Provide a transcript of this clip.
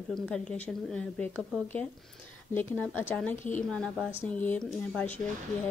उनका relation breakup हो गया है। लेकिन अब अचानक ही इमरान अब्बास ने ये बात शेयर की है।